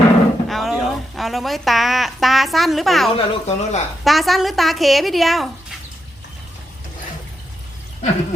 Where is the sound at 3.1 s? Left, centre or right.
Left.